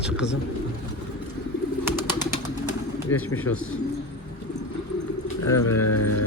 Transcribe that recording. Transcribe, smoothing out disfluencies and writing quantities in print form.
Çık kızım. Geçmiş olsun. Evet.